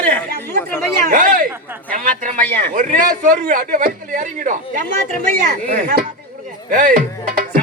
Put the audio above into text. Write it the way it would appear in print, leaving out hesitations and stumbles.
என் மூத்திரம் பையன். ஏய், ஏமாத்திரம் பையன். ஒரே சொருவு அப்படியே வயித்துல இறங்கிடும். ஏமாத்திரம் பையன். நான் பாத்துக்க கொடுங்க. டேய்.